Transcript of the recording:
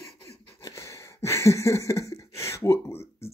What?